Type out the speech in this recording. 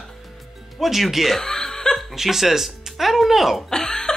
What'd you get? And she says, I don't know.